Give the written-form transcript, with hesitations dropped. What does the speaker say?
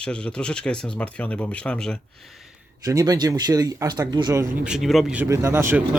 Szczerze, że troszeczkę jestem zmartwiony, bo myślałem, że nie będzie musieli aż tak dużo przy nim robić, żeby na nasze